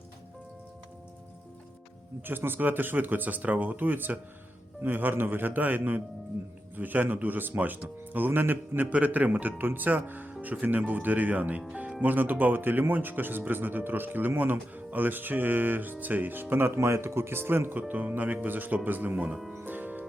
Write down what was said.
Чесно сказати, швидко ця страва готується, ну і гарно виглядає, ну і, звичайно, дуже смачно. Головне не перетримати тунця, щоб він не був дерев'яний. Можна додати лимончика, ще збризнути трошки лимоном, але ще цей шпинат має таку кислинку, то нам якби зайшло без лимона.